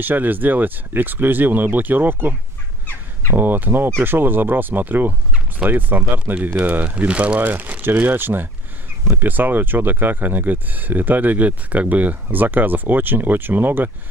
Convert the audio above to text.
Обещали сделать эксклюзивную блокировку. Вот. Но пришел, разобрал, смотрю, стоит стандартная винтовая, червячная. Написал, говорю, что да как. Они говорят, Виталий, говорит, как бы заказов очень-очень много.